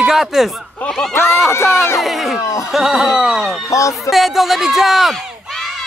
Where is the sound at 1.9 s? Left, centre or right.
Centre.